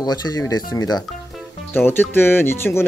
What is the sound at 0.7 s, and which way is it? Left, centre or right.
Speech, left.